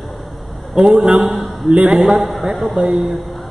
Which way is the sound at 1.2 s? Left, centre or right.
Centre.